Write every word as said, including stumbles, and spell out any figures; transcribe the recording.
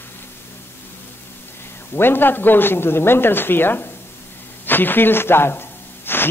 When that goes into the mental sphere, she feels that.